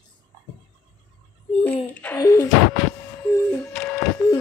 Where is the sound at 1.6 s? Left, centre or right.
Centre.